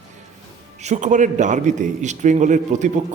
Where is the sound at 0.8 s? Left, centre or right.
Right.